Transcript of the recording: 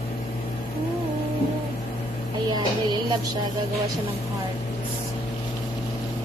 Ooh. Ayan, dahil in love siya, gagawa siya ng hearts.